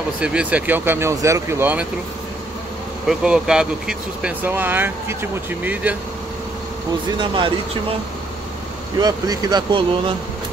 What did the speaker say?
Você vê, esse aqui é um caminhão 0 km. Foi colocado kit suspensão a ar, kit multimídia, buzina marítima e o aplique da coluna.